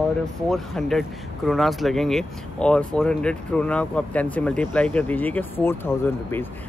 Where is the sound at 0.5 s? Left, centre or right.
Centre.